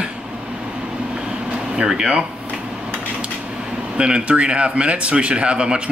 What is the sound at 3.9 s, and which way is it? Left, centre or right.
A man's voice, right.